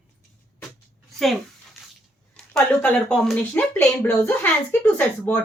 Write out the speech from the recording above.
Same పళ్ళు colour combination, plain blouse, hands కి two sides border.